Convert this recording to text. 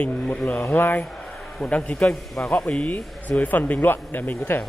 Mình một like, một đăng ký kênh và góp ý dưới phần bình luận để mình có thể.